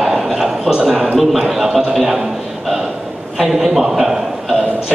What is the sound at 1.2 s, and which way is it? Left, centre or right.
A man's voice, centre.